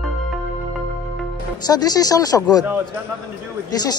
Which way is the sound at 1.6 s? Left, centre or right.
Centre.